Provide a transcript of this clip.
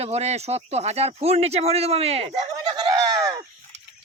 ভরে 70,000 ফুট নিচে ভরে দেবো আমি। দেখবি না করে।